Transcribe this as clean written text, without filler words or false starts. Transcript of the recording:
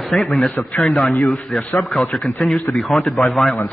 Saintliness of turned-on youth, their subculture continues to be haunted by violence.